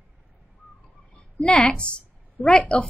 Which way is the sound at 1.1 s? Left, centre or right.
Left.